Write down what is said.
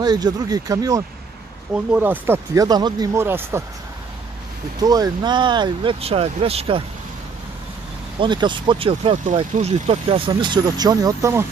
Naiđe drugi kamion, on mora stati, jedan od njih mora stati. I to je najveća greška. Oni kad su počeli praviti ovaj kružni tok, ja sam mislio da će oni otamo.